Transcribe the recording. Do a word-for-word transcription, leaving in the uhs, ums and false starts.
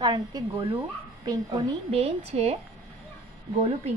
કારણ કે ગોલુ પિંકુની બેન છે. ગોલુ.